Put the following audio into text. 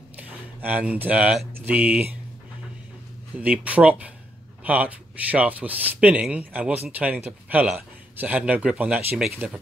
And the prop part shaft was spinning and wasn't turning the propeller, so it had no grip on actually making the